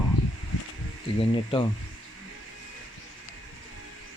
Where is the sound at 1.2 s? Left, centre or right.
Centre.